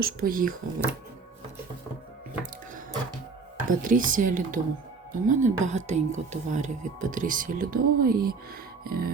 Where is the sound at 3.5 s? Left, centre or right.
Right.